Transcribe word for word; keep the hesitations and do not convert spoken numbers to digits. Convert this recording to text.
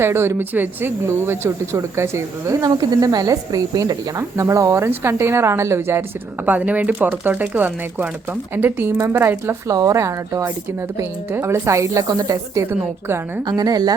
സൈഡും ഒരുമിച്ച് വെച്ച് ഗ്ലൂ വെച്ച് ഒട്ടിച്ചു കൊടുക്കുക ചെയ്തത്. ഇനി നമുക്ക് ഇതിന്റെ മേലെ സ്പ്രേ പെയിന്റ് അടിക്കണം. നമ്മൾ ഓറഞ്ച് കണ്ടെയ്നർ ആണല്ലോ വിചാരിച്ചിരുന്നത്. അപ്പൊ അതിനുവേണ്ടി പുറത്തോട്ടേക്ക് വന്നേക്കുവാണ് ഇപ്പം. എന്റെ ടീം മെമ്പർ ആയിട്ടുള്ള ഫ്ലോറ ആണ് കേട്ടോ അടിക്കുന്നത് പെയിന്റ്. അവള് സൈഡിലൊക്കെ ഒന്ന് ടെസ്റ്റ് ചെയ്ത് നോക്കുകയാണ്. അങ്ങനെ എല്ലാ.